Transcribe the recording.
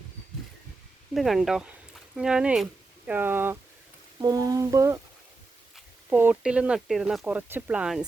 ഇത് കണ്ടോ, ഞാനേ മുമ്പ് പോട്ടിൽ നട്ടിരുന്ന കുറച്ച് പ്ലാന്റ്സ്.